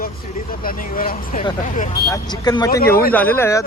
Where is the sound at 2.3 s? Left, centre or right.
Centre.